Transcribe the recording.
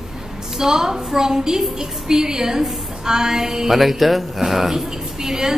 So from this experience, I Pandang kita. Ha. This experience.